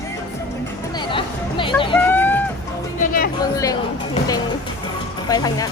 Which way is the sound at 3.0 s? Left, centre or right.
Left.